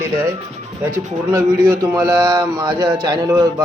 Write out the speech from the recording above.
आहे. याची पूर्ण व्हिडिओ तुम्हाला माझ्या चॅनलवर.